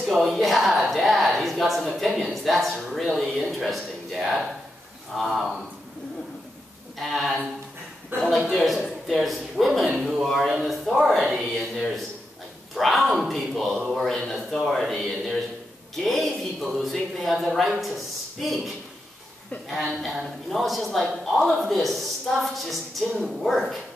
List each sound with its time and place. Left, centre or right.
0.0 s a sound: centre
2.2 s speech: centre
7.0 s speech: centre
8.1 s speech: right
8.5 s speech: centre
20.0 s speech: centre